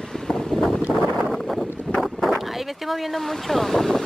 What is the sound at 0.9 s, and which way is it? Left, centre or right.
Wind noise, right.